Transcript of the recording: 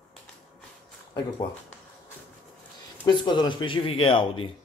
Ecco qua. Queste qua sono specifiche Audi.